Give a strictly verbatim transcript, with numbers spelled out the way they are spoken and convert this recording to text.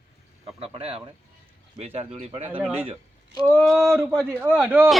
કપડા પડે આપણે બે ચાર જોડી પડે, તમે લઈ જાઓ. ઓ રૂપાજી, ઓ હડો.